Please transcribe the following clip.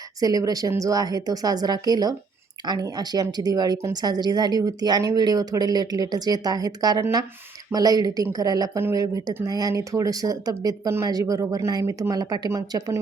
Celebration जो आहे तो साजरा केलं आणि अशी आमची दिवाळी पण साजरी झाली होती. आणि व्हिडिओ थोडे लेटच येत आहेत, कारण ना मला एडिटिंग करायला पण वेळ भेटत नाही आणि थोडंसं तब्येत पण माझी बरोबर नाही. मी तुम्हाला पाठीमागच्या पण.